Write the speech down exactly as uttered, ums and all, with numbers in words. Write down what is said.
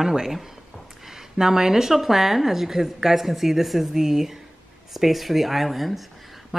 Runway. Now my initial plan, as you guys can see, this is the space for the island. My